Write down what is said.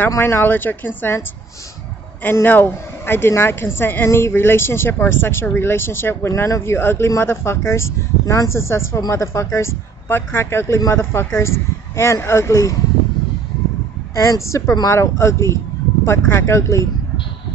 My knowledge or consent. And no, I did not consent any relationship or sexual relationship with none of you ugly motherfuckers, non-successful motherfuckers, butt crack ugly motherfuckers, and ugly, and supermodel ugly, butt crack ugly.